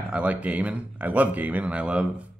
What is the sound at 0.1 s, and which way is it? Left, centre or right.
Speech, right.